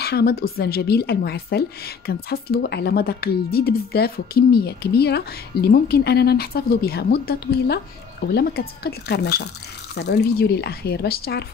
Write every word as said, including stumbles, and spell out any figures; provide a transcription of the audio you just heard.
الحامض والزنجبيل المعسل. كنتحصلوا على مذاق لذيذ بزاف وكمية كبيرة اللي ممكن اننا نحتفظوا بها مده طويلة ولا ما كتفقد القرمشه. تابعوا الفيديو للاخير باش تعرفوا.